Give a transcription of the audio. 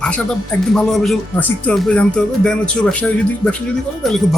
ভাষাটা একদম ভালোভাবে শিখতে হবে, জানতে হবে। দেন হচ্ছে ব্যবসা যদি করে তাহলে খুব ভালো।